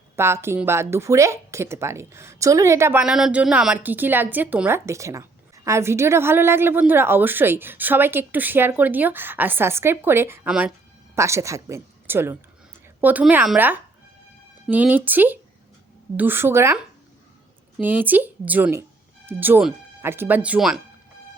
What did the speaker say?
বা কিংবা দুপুরে খেতে পারে। চলুন, এটা বানানোর জন্য আমার কি কি লাগছে তোমরা দেখে নাও। আর ভিডিওটা ভালো লাগলে বন্ধুরা অবশ্যই সবাইকে একটু শেয়ার করে দিও আর সাবস্ক্রাইব করে আমার পাশে থাকবেন। চলুন, প্রথমে আমরা নিয়ে নিচ্ছি 200 গ্রাম নিয়ে নিচ্ছি জোন আর কি বা জোয়ান।